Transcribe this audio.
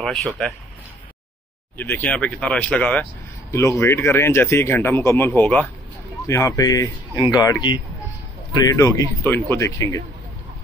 Rush होता है। ये देखिए यहाँ पे कितना रश लगा हुआ है, ये लोग वेट कर रहे हैं। जैसे ही घंटा मुकम्मल होगा तो यहाँ पे इन गार्ड की परेड होगी तो इनको देखेंगे।